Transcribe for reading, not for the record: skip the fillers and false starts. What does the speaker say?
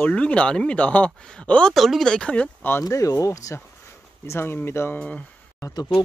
얼룩이는 아닙니다. 어따 얼룩이다 이렇게 하면 안 돼요. 자, 이상입니다. 또.